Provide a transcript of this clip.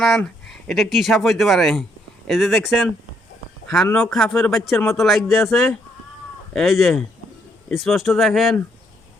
এটা কি সাপ হইতে পারে? এই যে দেখছেন, হান্নক সাপের বাচ্চার মতো লাগতে আছে। এই যে স্পষ্ট দেখেন।